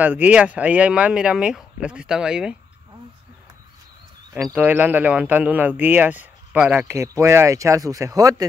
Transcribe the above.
Las guías, ahí hay más, mira, mijo, las que están ahí, ve. Entonces él anda levantando unas guías para que pueda echar sus ejotes.